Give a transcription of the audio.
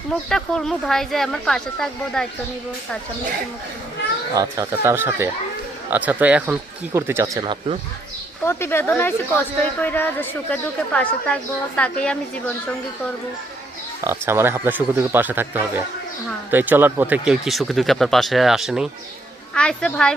মুখটা খুলমু ভাই, যে আমার পাশে থাকবো, দায়িত্ব নিব, তার সামনে এসে মুখ খুলবো। আচ্ছা আচ্ছা, তার সাথে। আচ্ছা, তো এখন কি করতে চাচ্ছেন আপনি? প্রতিবেদন হয়েছে কষ্টই কইরা যে সুখে দুঃখে পাশে থাকবো, তাকেই আমি জীবন সঙ্গী করব। আচ্ছা, মানে আপনার সুখে দুঃখে পাশে থাকতে হবে। হ্যাঁ। তো এই চলার পথে কেউ কি সুখে দুঃখে আপনার পাশে আসেনি? আইসে ভাই।